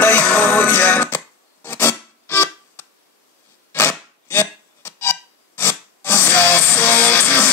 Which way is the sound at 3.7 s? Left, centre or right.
Left.